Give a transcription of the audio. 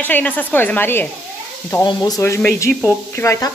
Mexe aí nessas coisas, Maria. Então o almoço hoje, meio dia e pouco, que vai estar.